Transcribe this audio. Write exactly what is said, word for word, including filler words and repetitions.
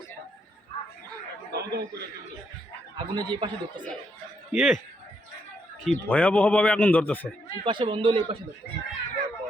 আগুনে যে পাশে ধরতেছে। ইয়ে কি ভয়াবহভাবে আগুন ধরতেছে। এই পাশে বন্ধ হলে এই পাশে ধরতেছে।